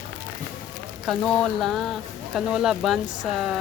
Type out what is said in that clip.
Canola. Canola ban sa.